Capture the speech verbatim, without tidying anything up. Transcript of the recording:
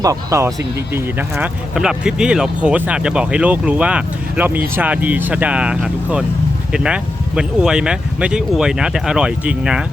บอกต่อสิ่งดีๆนะฮะสำหรับคลิปนี้เราโพสต์อาจจะบอกให้โลกรู้ว่า เรามีชาดีชดาค่ะทุกคนเห็นไหมเหมือนอวยไหมไม่ได้อวยนะ แต่อร่อยจริงนะ